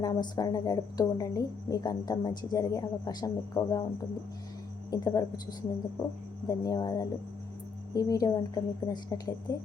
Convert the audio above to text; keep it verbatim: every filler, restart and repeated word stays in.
నామస్మరణ గడుపుతూ ఉండండి. మీకు అంత మంచి జరిగే అవకాశం ఎక్కువగా ఉంటుంది. ఇంతవరకు చూసినందుకు ధన్యవాదాలు. ఈ వీడియో కనుక మీకు నచ్చినట్లయితే.